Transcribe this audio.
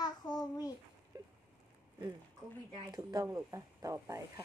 โควิด อืม โควิด ถูกต้องลูกอ่ะ ต่อไปค่ะ